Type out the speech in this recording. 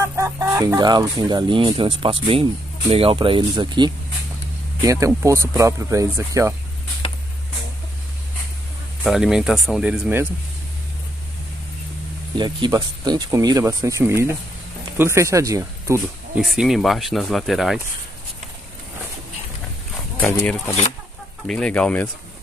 Tem galo, tem galinha, tem um espaço bem legal pra eles aqui. Tem até um poço próprio pra eles aqui, ó. Pra alimentação deles mesmo. E aqui bastante comida, bastante milho. Tudo fechadinho, tudo. Em cima, embaixo, nas laterais. O galinheiro tá bem, bem legal mesmo.